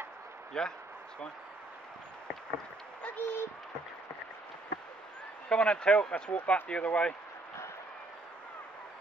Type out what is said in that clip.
Yeah, it's fine. Doggy. Come on then, Tilt, let's walk back the other way.